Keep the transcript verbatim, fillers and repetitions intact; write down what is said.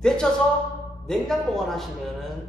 데쳐서 냉장 보관하시면은